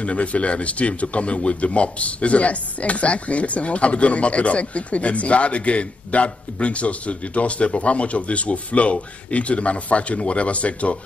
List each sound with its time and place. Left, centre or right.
0.0 s speech: left